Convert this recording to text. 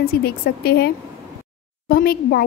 देख सकते हैं। अब हम एक बाउल।